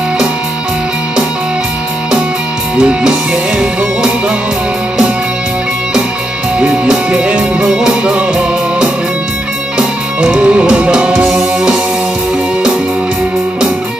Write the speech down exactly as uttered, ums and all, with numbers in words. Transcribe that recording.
If you can't hold on, if you can't hold on, hold on.